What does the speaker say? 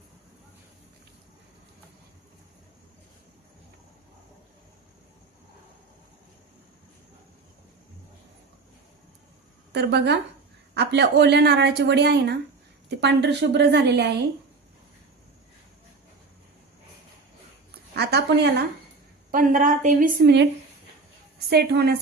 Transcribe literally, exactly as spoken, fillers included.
तर बघा, आपल्या ओल्या नारळाची वडी आहे ना, ती पांढरी शुभ्र झालेली आहे. आता आपण याला पंधरा ते वीस मिनिट सेट होण्यासाठी.